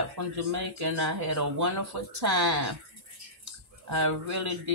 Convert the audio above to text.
From Jamaica, and I had a wonderful time. I really did.